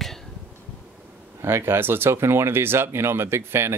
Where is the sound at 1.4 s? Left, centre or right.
Right.